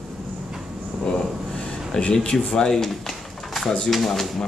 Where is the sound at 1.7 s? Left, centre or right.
Left.